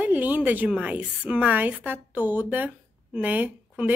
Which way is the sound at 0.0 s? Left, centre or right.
Right.